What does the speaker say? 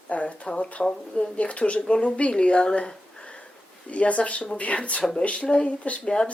To niektórzy go lubili, ale ja zawsze mówiłam, co myślę i też miałam.